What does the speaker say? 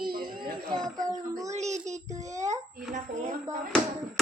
બાપાને બોલી દીધું એ. બાપા.